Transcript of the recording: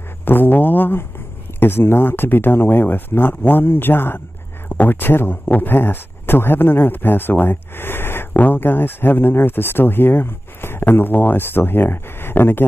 The law is not to be done away with. Not one jot or tittle will pass till heaven and earth pass away. Well, guys, heaven and earth is still here, and the law is still here. And again,